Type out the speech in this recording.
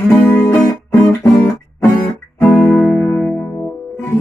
(no speech)